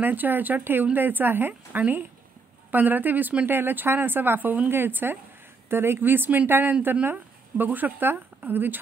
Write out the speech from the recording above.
पाण्याच्या ह्याच्यात ठेवून द्यायचं आहे आणि 15 ते 20 मिनिटं याला छान असं वाफवून घ्यायचं आहे. तर एक 20 मिनिटानंतर बघू शकता अगदी.